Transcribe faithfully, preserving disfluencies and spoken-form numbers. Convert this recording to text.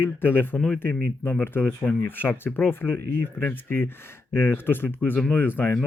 Телефонуйте, мій номер телефону в шапці профілю, і, в принципі, е, хто слідкує за мною, знає.